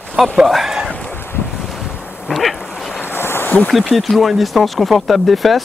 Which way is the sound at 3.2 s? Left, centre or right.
Left.